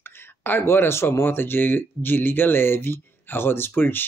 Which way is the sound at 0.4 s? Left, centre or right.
Left.